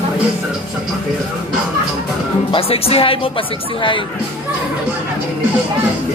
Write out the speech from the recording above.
Pasexy hi mo, pasexy hi.